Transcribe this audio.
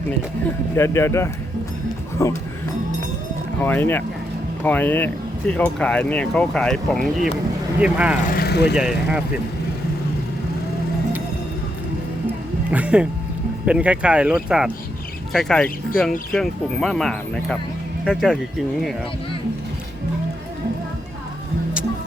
นี่ เดี๋ยวเดี๋ยวนะ หอยเนี่ย หอยที่เขาขายเนี่ยเขาขายป๋อง25ตัวใหญ่50 เป็นคล้ายๆรสชาติคล้ายๆเครื่องปรุงมาม่านะครับก็จะกินอย่างนี้ครับ